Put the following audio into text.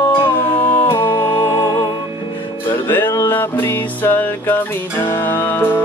Perder la prisa al caminar.